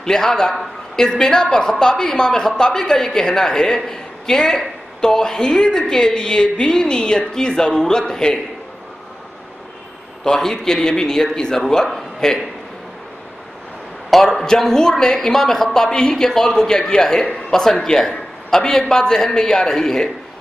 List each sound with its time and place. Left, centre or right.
0.0 s a woman's voice: centre
10.2 s a woman's voice: centre
14.1 s a woman's voice: centre